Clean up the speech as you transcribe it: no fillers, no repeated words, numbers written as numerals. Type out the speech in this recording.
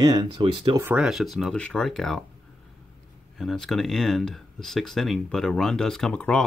In, so he's still fresh. It's another strikeout. And that's going to end the sixth inning, but a run does come across.